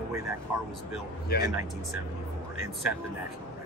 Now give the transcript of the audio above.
The way that car was built in 1974 and set the national record.